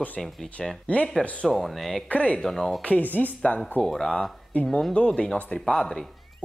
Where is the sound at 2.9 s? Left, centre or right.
Left.